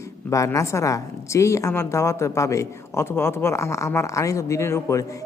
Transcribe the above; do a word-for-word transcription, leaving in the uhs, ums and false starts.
বা নাসারা যেই আমার দাওয়াত পাবে অথবা অতঃপর আমার আনিত দ্বীনের উপর।